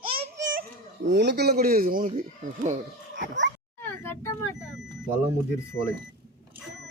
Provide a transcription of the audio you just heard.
உனக்கெல்லாம் கிடையாது, உனக்கு. கட்ட மாட்டேன். பழமுதிர் சோலை.